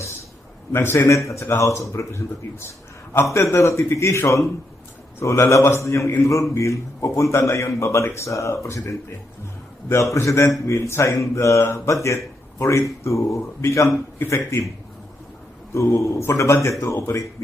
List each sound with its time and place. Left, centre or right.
0.7 s a man's voice: left
15.7 s speech: left